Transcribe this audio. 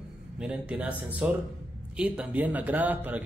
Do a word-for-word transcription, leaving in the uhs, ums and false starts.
Miren, tiene ascensor y también las gradas para que